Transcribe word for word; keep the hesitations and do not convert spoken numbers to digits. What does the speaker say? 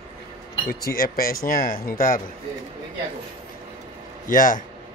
Uji F P S-nya, bentar. Ya.